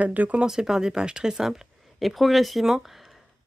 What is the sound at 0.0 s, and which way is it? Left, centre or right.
Speech, right.